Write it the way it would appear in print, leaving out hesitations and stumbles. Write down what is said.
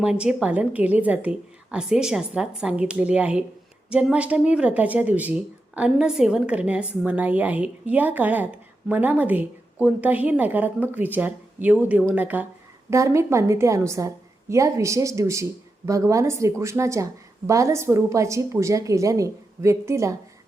नियमांचे पालन केले जाते असे शास्त्रात सांगितलेले आहे. जन्माष्टमी व्रताच्या दिवशी अन्न सेवन करण्यास मनाई आहे. या काळात मनामध्ये कोणताही नकारात्मक विचार येऊ देऊ नका. धार्मिक मान्यतेनुसार या विशेष दिवशी भगवान श्रीकृष्णाच्या बालस्वरूपाची पूजा केल्याने व्यक्तीला